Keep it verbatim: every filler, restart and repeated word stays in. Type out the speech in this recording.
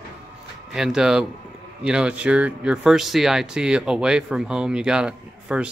And, uh, you know, it's your, your first C I T away from home. You got a first.